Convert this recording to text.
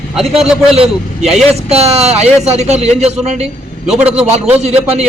అధికారులకు కూడా లేదు. ఈ ఐఏఎస్ అధికారులు ఏం చేస్తున్నారండి? లోపల వాళ్ళు రోజు ఇదే పని.